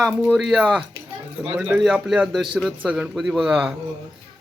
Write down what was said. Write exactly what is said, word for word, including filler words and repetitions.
मोरया. तर मंडळी, आपल्या दशरथचा गणपती बघा.